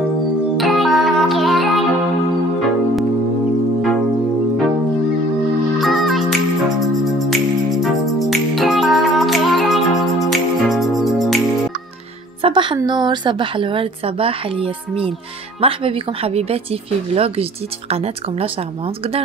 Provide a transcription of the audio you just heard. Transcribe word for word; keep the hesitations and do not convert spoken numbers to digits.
صباح النور، صباح الورد، صباح الياسمين. مرحبا بكم حبيباتي في vlog جديد في قناتكم La Charmante. قدر.